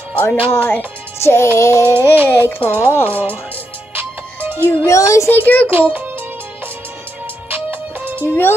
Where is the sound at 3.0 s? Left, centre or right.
Right.